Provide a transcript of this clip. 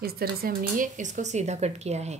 इस तरह से हमने ये इसको सीधा कट किया है।